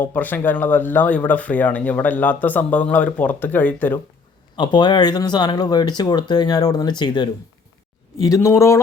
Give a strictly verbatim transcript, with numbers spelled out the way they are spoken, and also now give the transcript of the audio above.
Operation കാര്യങ്ങളതെല്ലാം ഇവിടെ free ആണ്. ഇനി ഇവിടെ ഇല്ലാത്ത സംഭവങ്ങൾ അവർ പുറത്തേക്ക് എഴുതി തരും. അപ്പോൾ എഴുതുന്ന സാധനങ്ങൾ മേടിച്ച് കൊടുത്തു കഴിഞ്ഞാൽ അവിടെ നിന്ന് ചെയ്തു തരും. ഇരുന്നൂറോളം.